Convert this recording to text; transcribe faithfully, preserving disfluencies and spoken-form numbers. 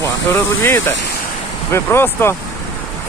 Ви розумієте? Ви просто.